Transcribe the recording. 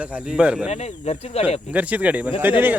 बर बर नाही, घरचीच गाडी आपली. घरचीच गाडी आहे. पण कधी.